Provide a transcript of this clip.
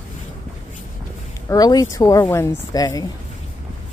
Early tour Wednesday.